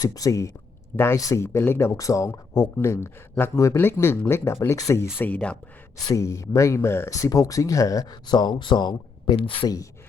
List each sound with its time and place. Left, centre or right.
0.0 s speech: left
1.9 s speech: left
5.1 s speech: left
6.1 s speech: left
7.1 s speech: left